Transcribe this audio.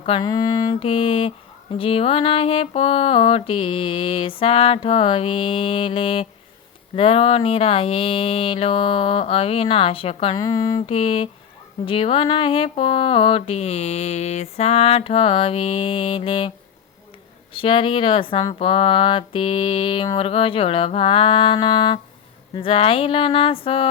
कंठी, जीवन हे पोटी साठविले. धरोनी राहिलो अविनाश कंठी, जीवन हे पोटी साठविले. शरीर संपत्ती मृगजळ भान, जाईल नासो.